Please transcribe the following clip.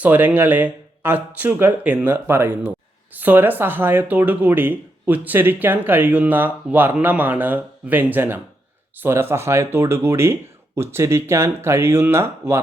സ്വരങ്ങളെ അച്ചുകൾ എന്ന് പറയുന്നു. സ്വരസഹായത്തോടുകൂടി ഉച്ചരിക്കാൻ കഴിയുന്ന വർണ്ണമാണ് വ്യഞ്ജനം. സ്വരസഹായത്തോടുകൂടി ഉച്ചരിക്കാൻ കഴിയുന്ന